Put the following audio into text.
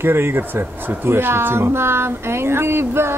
Katere igrice svetuješ, Ja, recimo? Imam Angry.